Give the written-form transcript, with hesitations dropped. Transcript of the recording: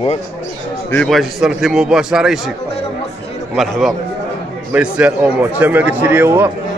اللي بغى يجي يصنت لي مباشرة يجي، مرحبا، الله يسهل الأمور. الثمن قلت لي هو؟